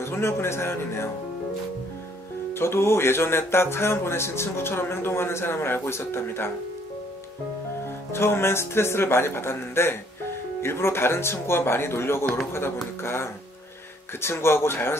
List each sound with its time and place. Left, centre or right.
0.0 s music: left
2.5 s music: left
8.1 s music: left